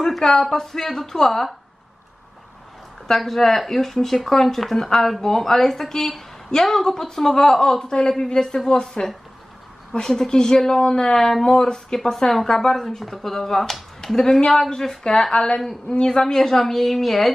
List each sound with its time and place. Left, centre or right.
0.0 s a woman's voice: centre
3.1 s a woman's voice: centre